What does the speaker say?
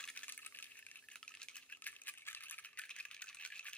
(no speech)